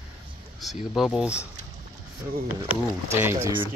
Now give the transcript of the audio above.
See the bubbles. Ooh, dang, dude.